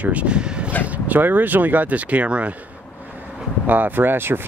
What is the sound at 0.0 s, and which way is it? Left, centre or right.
Speech, right.